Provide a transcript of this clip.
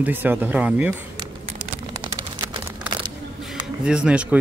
70 грамів. Зі знижкою.